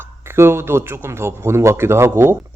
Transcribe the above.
학교도 조금 더 보는 것 같기도 하고.